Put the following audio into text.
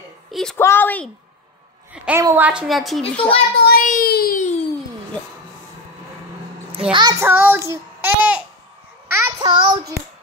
He's crawling. And we're watching that TV show. It's the white boy. Yeah. I told you. Hey, I told you.